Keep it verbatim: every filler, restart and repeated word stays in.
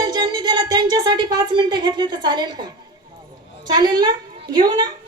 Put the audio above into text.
ज्यांनी दिला त्यांच्यासाठी पाच मिनिटं घेतले तर चालेल का? चालेल ना? घेऊ ना?